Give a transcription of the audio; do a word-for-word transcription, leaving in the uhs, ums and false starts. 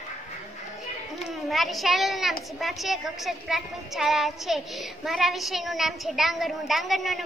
મારી શાળાનું નામ સિપાક્ષી એક અક્ષર પ્રાથમિક શાળા છે. મારા વિષયનું નામ છે ડાંગર. હું ડાંગરનો.